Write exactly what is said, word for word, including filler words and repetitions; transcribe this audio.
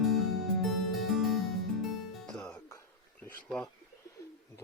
Так, прийшла.